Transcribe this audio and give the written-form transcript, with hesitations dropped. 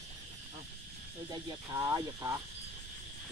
เอา อย่าเหยียบขา เหยียบขา